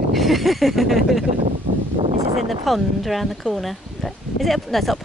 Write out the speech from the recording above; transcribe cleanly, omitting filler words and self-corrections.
This is in the pond around the corner. But is it? No, it's not.